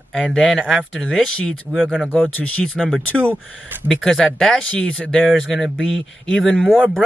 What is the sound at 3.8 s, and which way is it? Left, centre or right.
Speech, centre.